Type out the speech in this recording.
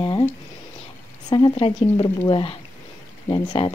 Sangat rajin berbuah. Dan saat